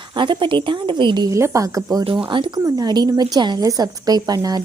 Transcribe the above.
அதை பற்றி தான் இந்த வீடியோவில் பார்க்க போகிறோம். அதுக்கு முன்னாடி நம்ம சேனலை சப்ஸ்கிரைப் பண்ணாத.